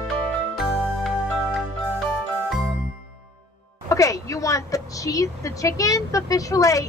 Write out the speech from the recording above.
Okay, you want the cheese, the chicken, the fish fillet,